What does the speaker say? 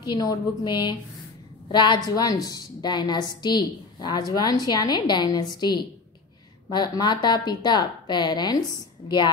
की नोटबुक में। राजवंश डायनेस्टी, राजवंश यानी डायनेस्टी। माता पिता पेरेंट्स।